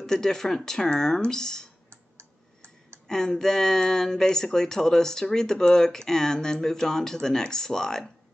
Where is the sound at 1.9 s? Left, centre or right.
Right.